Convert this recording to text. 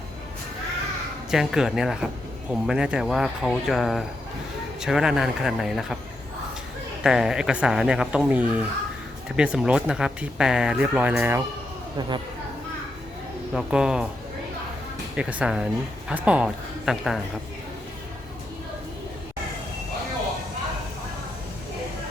แจ้งเกิดเนี่ยแหละครับ ผมไม่แน่ใจว่าเขาจะ ใช้เวลานานขนาดไหนนะครับ แต่เอกสารเนี่ยครับต้องมี ทะเบียนสมรสนะครับที่แปลเรียบร้อยแล้วนะครับ แล้วก็ เอกสารพาสปอร์ตต่างๆครับ